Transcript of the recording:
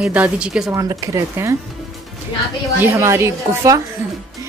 ये दादी जी के सामान रखे रहते हैं। ये हमारी गुफा।